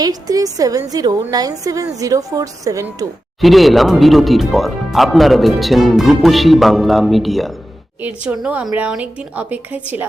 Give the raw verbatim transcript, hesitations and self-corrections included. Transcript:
Eight three seven zero nine seven zero four seven two. ফিরে এলাম বিরতির পর। আপনারা দেখছেন রূপসী বাংলা মিডিয়া। এর জন্য আমরা অনেক দিন অপেক্ষায় ছিলাম।